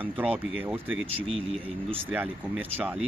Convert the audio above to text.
Antropiche, oltre che civili e industriali e commerciali.